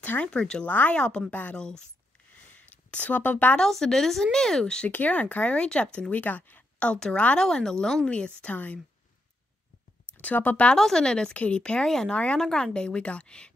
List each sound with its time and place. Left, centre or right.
0.0 s speech: left
0.3 s speech: centre
0.7 s speech: left
0.9 s a woman's voice: left
1.3 s speech: left
1.6 s speech: centre
2.6 s speech: left
3.5 s speech: centre
4.8 s speech: left
7.3 s speech: centre
8.5 s speech: left
10.2 s speech: left
10.8 s a woman's voice: centre